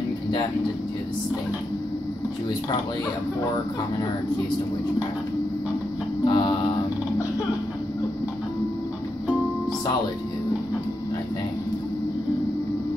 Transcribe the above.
Condemned to the stake. She was probably a poor commoner accused of witchcraft. Solitude, I think.